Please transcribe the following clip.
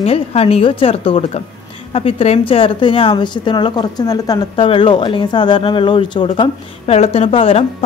ഹണിയോ ചേർത്ത് കൊടുക്കാം. അപ്പോൾ ഇത്രയും ചേർത്ത് കഴിഞ്ഞാൽ ആവശ്യത്തിനുള്ള കുറച്ച് നല്ല തണുത്ത വെള്ളമോ അല്ലെങ്കിൽ സാധാരണ വെള്ളമോ ഒഴിച്ചു കൊടുക്കാം. വെള്ളത്തിന് പകരം